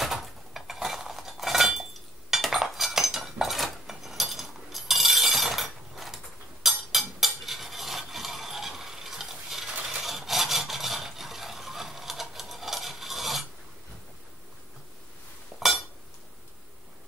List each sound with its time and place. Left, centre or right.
0.0 s cutlery: centre
15.5 s clink: centre